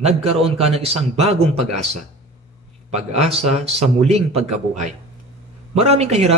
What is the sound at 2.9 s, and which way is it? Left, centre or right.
A man's voice, right.